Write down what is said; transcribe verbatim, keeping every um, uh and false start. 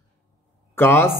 Cos.